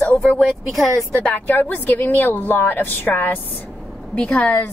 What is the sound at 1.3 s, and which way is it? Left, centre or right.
A woman's voice, left.